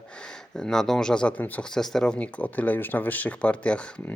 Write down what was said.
nadąża za tym, co chce sterownik, o tyle już na wyższych partiach.